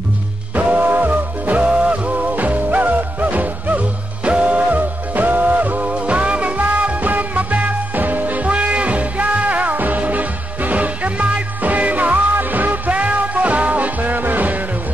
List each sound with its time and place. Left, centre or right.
0.6 s music: right
1.7 s music: centre
2.1 s music: right